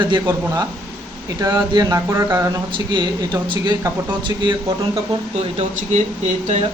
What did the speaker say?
দিয়ে করবো না। এটা দিয়ে না করার কারণ হচ্ছে গিয়ে এটা হচ্ছে গিয়ে কাপড়টা হচ্ছে গিয়ে কটন কাপড়, তো এটা হচ্ছে গিয়ে এটা।